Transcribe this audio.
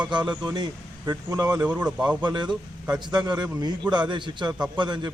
కాళ్ళతోని పెట్టుకున్న వాళ్ళు ఎవరు కూడా బాగుపడలేదు. ఖచ్చితంగా రేపు నీకు కూడా అదే శిక్ష తప్పదని చెప్పి.